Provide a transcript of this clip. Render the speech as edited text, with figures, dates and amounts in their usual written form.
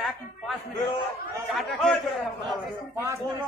5 minute চাটা খেয়ে চলে যাবো। 5 মিনিট।